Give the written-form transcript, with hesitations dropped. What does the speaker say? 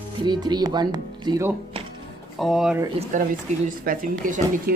3310। और इस तरफ इसकी कुछ स्पेसिफिकेशन लिखी।